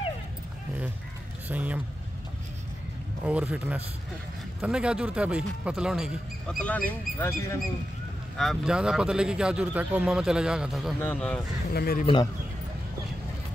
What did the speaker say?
ये संयम, over fitness. तन्ने क्या जरूरत है भाई पतला होने की? पतला नहीं, वैसे ही नहीं। ज्यादा पतले की क्या जरूरत है, कोमा में चला जाएगा था तो। ना ना। ले मेरी बना।